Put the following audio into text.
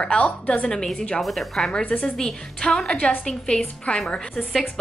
E.l.f. does an amazing job with their primers. This is the Tone Adjusting Face Primer. It's $6.